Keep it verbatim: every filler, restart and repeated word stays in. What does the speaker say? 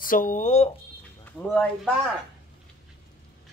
Số mười ba.